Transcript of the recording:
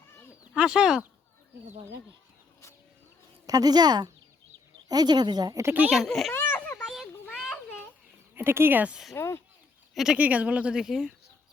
আসো খাদিজা, এই যে খাদিজা, এটা কি গাছ? এটা কি গাছ? এটা কি গাছ বলো তো দেখি।